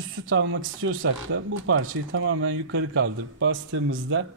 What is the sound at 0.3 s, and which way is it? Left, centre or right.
Speech, right.